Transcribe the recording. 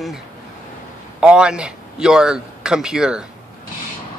On your computer.